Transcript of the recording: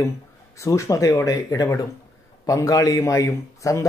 സൂക്ഷ്മതയോടെ ഇടപെടും. പങ്കാളിയുമായും.